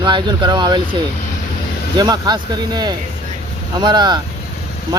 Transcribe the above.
આયોજન કરવામાં આવેલ છે, જેમાં ખાસ કરીને અમારા.